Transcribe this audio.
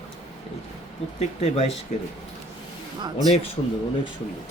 এই যে, প্রত্যেকটাই 22 ক্যারেট। অনেক সুন্দর, অনেক সুন্দর।